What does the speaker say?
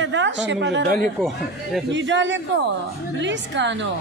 Дальше Там уже далеко. Недалеко, близко оно.